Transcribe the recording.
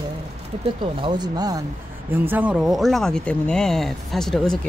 햇볕도 나오지만 영상으로 올라가기 때문에 사실은 어저께.